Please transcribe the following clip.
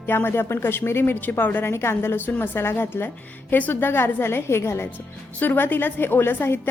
यामध्ये आपण काश्मीरी मिरची पावडर आणि कांदा लसूण मसाला घातलाय. हे सुद्धा गार झालंय, हे घालायचं. सुरुवातीलाच हे ओलं साहित्य.